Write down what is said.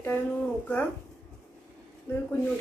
നോക്കുക. ഇത് കുഞ്ഞു.